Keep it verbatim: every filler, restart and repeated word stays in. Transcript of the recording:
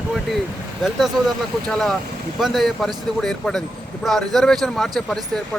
అటువంటి దళిత సోదరులకు చాలా ఇబ్బంది అయ్యే పరిస్థితి కూడా ఏర్పడ్డది. ఇప్పుడు ఆ రిజర్వేషన్ మార్చే పరిస్థితి ఏర్పడింది.